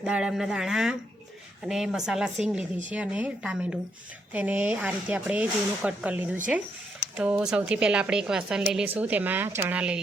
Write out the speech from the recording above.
દાડમના દાણા અને મસાલા સિંગ લીધી છે અને ટામેટું. તેને આ રીતે આપણે ઝીણું કટ કરી લીધું છે. તો સૌથી પહેલાં આપણે એક વાસણ લઈ લઈશું, તેમાં ચણા લઈ.